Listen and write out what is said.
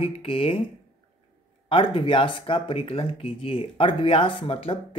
के अर्धव्यास का परिकलन कीजिए। अर्धव्यास मतलब